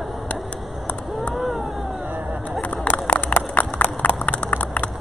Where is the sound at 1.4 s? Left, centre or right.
Centre.